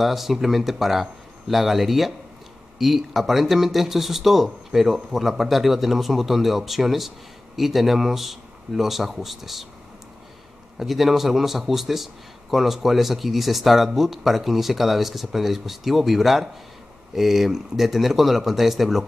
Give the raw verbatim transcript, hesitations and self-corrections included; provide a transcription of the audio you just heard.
Simplemente para la galería. Y aparentemente esto, eso es todo, pero por la parte de arriba tenemos un botón de opciones y tenemos los ajustes. Aquí tenemos algunos ajustes con los cuales aquí dice Start at Boot, para que inicie cada vez que se prende el dispositivo, vibrar, eh, detener cuando la pantalla esté bloqueada.